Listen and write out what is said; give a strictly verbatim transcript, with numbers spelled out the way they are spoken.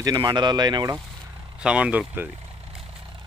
చిన్న మండలాల్లో అయినా కూడా సామాన్ దొరుకుతుంది.